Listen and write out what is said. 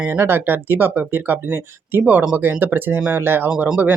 என்ன டாக்டர், தீபா இப்போ எப்படி இருக்கா அப்படின்னு. தீபா உடம்புக்கு எந்த பிரச்சனையுமே இல்லை, அவங்க ரொம்பவே